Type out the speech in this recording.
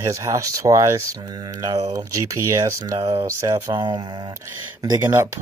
His house twice, no. GPS, no. Cell phone, digging up.